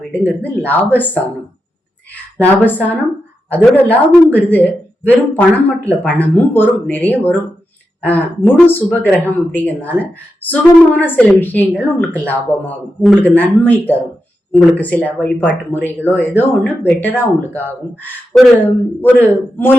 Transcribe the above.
வீடுங்கிறது லாபஸ்தானம். லாபஸ்தானம் அதோட லாபம்ங்கிறது வெறும் பணம் மட்டும் இல்ல, பணமும் வரும், நிறைய வரும். முழு சுபகிரகம் அப்படிங்கிறதுனால சுபமான சில விஷயங்கள் உங்களுக்கு லாபமாகும், உங்களுக்கு நன்மை தரும். உங்களுக்கு சில வழிபாட்டு முறைகளோ ஏதோ ஒண்ணு பெட்டரா உங்களுக்கு ஆகும். ஒரு ஒரு மூல.